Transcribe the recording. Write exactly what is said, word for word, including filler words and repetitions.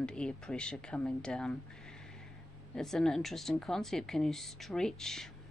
Air pressure coming down. It's an interesting concept. Can you stretch?